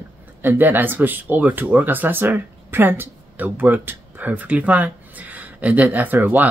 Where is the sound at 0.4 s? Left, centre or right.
Right.